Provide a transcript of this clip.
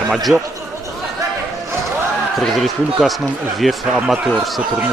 Жок. Кыргыз Республикасынын WEF Amateurs.